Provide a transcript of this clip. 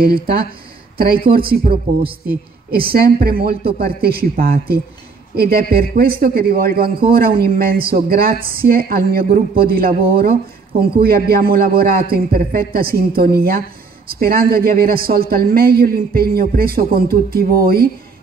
Scelta tra i corsi proposti e sempre molto partecipati. Ed è per questo che rivolgo ancora un immenso grazie al mio gruppo di lavoro con cui abbiamo lavorato in perfetta sintonia, sperando di aver assolto al meglio l'impegno preso con tutti voi.